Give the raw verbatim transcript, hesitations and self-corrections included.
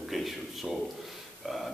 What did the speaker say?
Education. So uh,